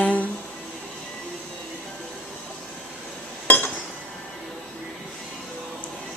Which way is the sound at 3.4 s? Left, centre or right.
Left.